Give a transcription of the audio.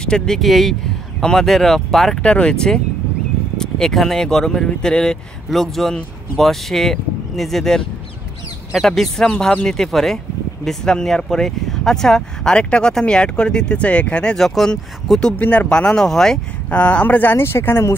লাস্টের দিকে এই আমাদের পার্কটা রয়েছে। এখানে গরমের ভিতরে লোকজন বসে নিজেদের একটা বিশ্রাম ভাব নিতে পারে। বিশ্রাম নেওয়ার পরে, আচ্ছা আরেকটা কথা আমি অ্যাড করে দিতে চাই, এখানে যখন কুতুব মিনার বানানো হয়, আমরা জানি সেখানে।